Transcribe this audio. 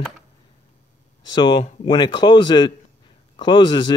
So when it closes,